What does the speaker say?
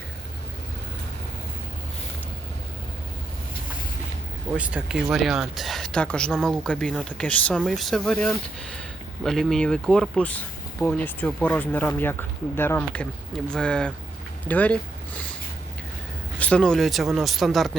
Ось такий варіант. Також на малу кабіну такий ж самий все варіант. Алюмінієвий корпус, повністю по розмірам, як де рамки в двері. Встановлюється воно стандартним.